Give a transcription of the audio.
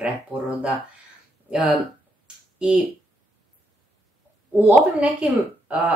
Preporoda. I u ovim nekim